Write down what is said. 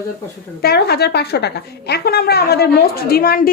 13,500 টাকা। এখন আমরা আমাদের মোস্ট ডিমান্ডিং।